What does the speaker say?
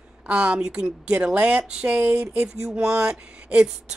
You can get a lampshade if you want. It's